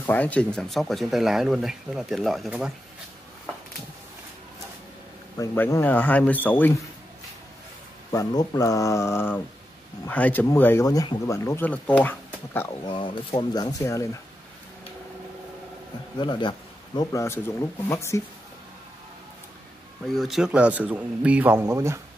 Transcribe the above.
Khóa hành trình giảm sóc ở trên tay lái luôn đây, rất là tiện lợi cho các bác. Vành bánh 26 inch, bản lốp là 2.10 các bác nhé, một cái bản lốp rất là to, nó tạo cái form dáng xe lên rất là đẹp. Lốp là sử dụng lốp của Maxxis. Bây giờ trước là sử dụng bi vòng các bác nhé.